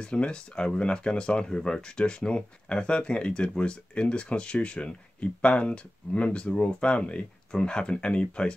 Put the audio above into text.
Islamists within Afghanistan who are very traditional. And the third thing that he did was, in this constitution, he banned members of the royal family from having any place.